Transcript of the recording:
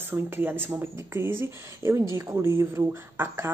Em criar nesse momento de crise, eu indico o livro A